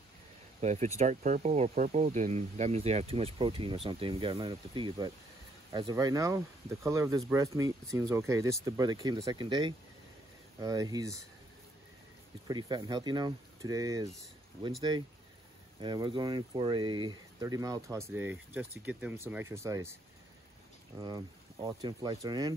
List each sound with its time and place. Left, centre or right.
0.6 s speech: right
12.4 s speech: centre
21.0 s speech: centre